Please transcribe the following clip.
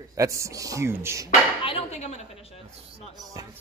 That's huge. I don't think I'm going to finish it. I'm not going to lie.